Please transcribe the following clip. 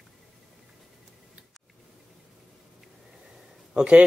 Okay,